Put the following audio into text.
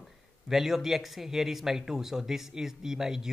Value of the x here is my 2, so this is the my